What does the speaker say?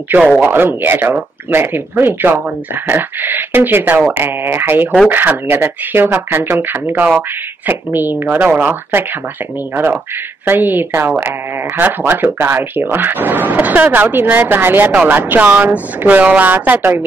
Joe 啊，我都唔記得咗咩添，好似 John 咋係啦。跟住就係好近嘅啫，超級近，仲近過食麵嗰度咯，即係琴日食麵嗰度，所以就係啦，同一條街添啊。所以酒店咧就喺呢一度啦，John's Grill 啦，即係對面。